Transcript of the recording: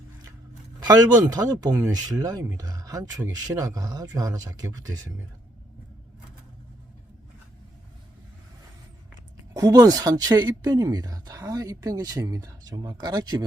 8번 단엽복륜 신라입니다. 한쪽에 신화가 아주 하나 작게 붙어 있습니다. 9번 산채 입변입니다. 다 입변 개체입니다. 정말 까락지.